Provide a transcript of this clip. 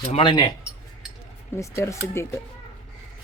നമ്മളെന്നെ. മിസ്റ്റർ സിദ്ദീഖ്.